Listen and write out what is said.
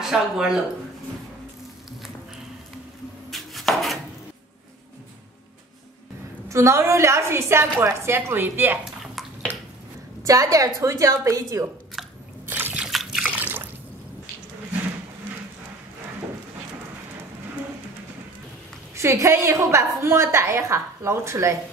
上锅捞。猪脑肉凉水下锅，先煮一遍，加点葱姜白酒。水开以后，把浮沫打一下，捞出来。